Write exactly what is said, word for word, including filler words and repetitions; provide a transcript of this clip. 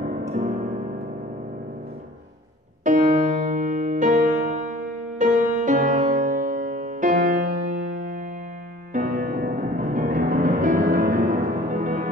(no speech)